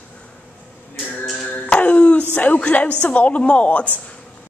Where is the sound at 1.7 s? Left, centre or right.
Left.